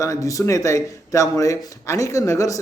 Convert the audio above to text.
दिसून येत आहे. त्यामुळे अनेक नगर.